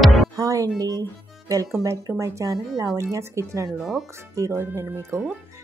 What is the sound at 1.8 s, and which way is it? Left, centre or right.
Speech, right.